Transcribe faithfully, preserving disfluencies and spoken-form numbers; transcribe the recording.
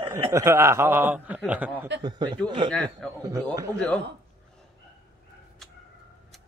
À, ho ho. Để chú nha, uống rượu, uống rượu không?